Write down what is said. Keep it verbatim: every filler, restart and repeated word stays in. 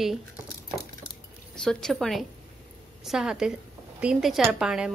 स्वच्छपणे सहा ते तीन ते चार पाण्यामध्ये.